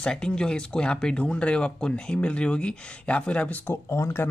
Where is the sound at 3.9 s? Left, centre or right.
Left.